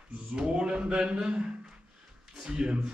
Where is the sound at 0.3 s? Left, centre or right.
Right.